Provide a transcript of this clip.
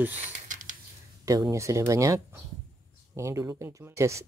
Daunnya sudah banyak. Ini dulu kan cuma just.